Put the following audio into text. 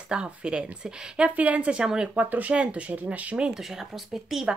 A Firenze, e a Firenze siamo nel 400, c'è il Rinascimento, c'è la prospettiva.